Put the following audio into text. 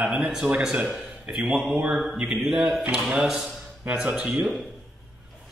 In it. So like I said, if you want more, you can do that. If you want less, that's up to you.